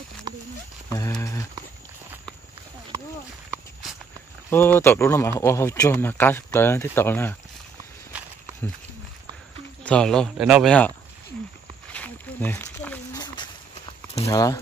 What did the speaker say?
Ô, tàu đó nó mà ô hậu cho mà cá tới thì tàu nè. Sao lo để nó về hả? Nè. Mình hả?